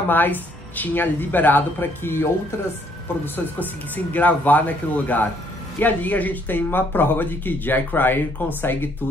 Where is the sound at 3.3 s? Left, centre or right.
Left.